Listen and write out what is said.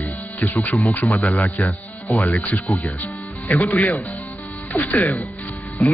Και σούξου μούξου μανταλάκια ο Αλέξης Κούγιας. Εγώ του λέω, πού φταίω εγώ;